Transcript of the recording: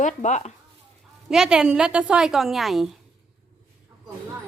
บิดบ่ เหลือแต่ซอยกล่องใหญ่ เอากล่องน้อย